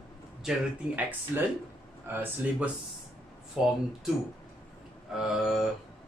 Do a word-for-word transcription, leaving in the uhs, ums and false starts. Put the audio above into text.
Generating Excellence, uh, syllabus Form two. Uh,